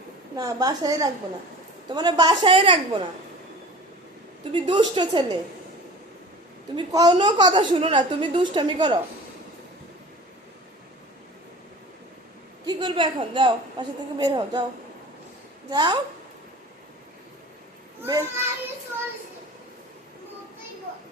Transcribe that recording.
না, বাসায় রাখবো না তোমার, বাসায় রাখবো না। তুমি দুষ্ট ছেলে, তুমি কোনো কথা শুনো না, তুমি দুষ্টামি করো। কি করবে এখন? যাও, বাসা থেকে বের হও, যাও যাও, বের।